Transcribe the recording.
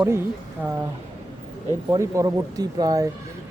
এরপরই পরবর্তী প্রায়